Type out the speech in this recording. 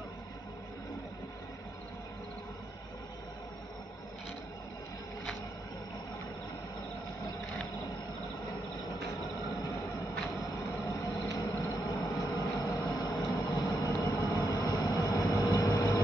(no speech)